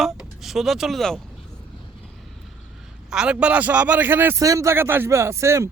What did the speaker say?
সোজা চলে যাও, আরেকবার আসো, আবার এখানে সেম জায়গাতে আসবা, সেম।